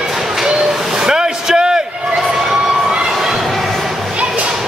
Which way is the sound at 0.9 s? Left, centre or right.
Centre.